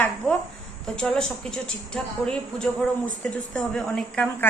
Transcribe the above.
রাখবো। তো চলো সবকিছু ঠিকঠাক করি, পুজো ঘরও মুছতে টুছতে হবে, অনেক কাম।